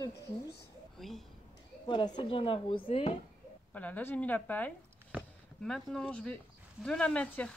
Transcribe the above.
De pousse. Oui. Voilà, c'est bien arrosé. Voilà, là j'ai mis la paille. Maintenant, je vais de la matière.